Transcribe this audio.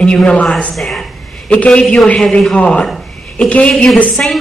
And you realized that. It gave you a heavy heart. It gave you the same